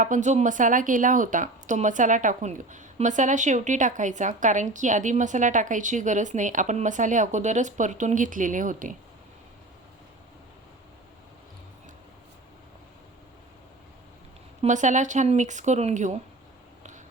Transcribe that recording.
आपण जो मसाला केला होता तो मसाला टाकून घेऊ. मसाला शेवटी टाकायचा, कारण की आधी मसाला टाकायची गरज नाही, आपण मसाले अगोदरच परतून घेतलेले होते. मसाला छान मिक्स करून घेऊ.